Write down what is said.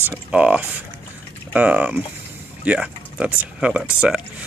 Off. Yeah, that's how that's set.